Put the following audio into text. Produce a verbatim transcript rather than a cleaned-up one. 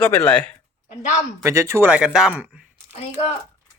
ก็เป็นอะไร กันดั้ม เป็นเจชู่ลายกันดั้ม อันนี้ก็